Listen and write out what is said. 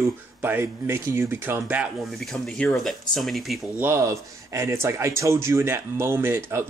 By making you become Batwoman, become the hero that so many people love. And it's like, I told you in that moment,